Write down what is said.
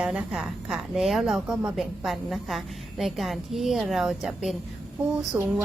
นะคะค่ะ แล้วเราก็มาแบ่งปันนะคะ ในการที่เราจะเป็นผู้สูง